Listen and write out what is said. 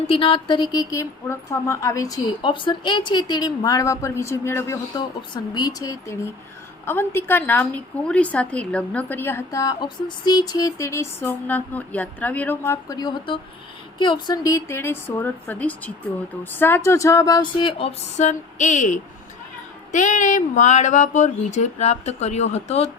અવંતીનાથ તરીકે કેમ ઓળખવામાં આવે છે? ઓપ્શન એ છે, તેણે માળવા પર વિજય મેળવ્યો હતો. ઓપ્શન બી છે, તેણે અવંતિકા નામની કુંવરી સાથે લગ્ન કર્યા હતા. ઓપ્શન સી છે, તેણે સોમનાથનો યાત્રાવેરો માફ કર્યો હતો કે ઓપ્શન ડી, તેણે સોરઠ પ્રદેશ જીત્યો હતો. સાચો જવાબ આવશે ઓપ્શન એ, તેણે માળવા પર વિજય પ્રાપ્ત કર્યો હતો.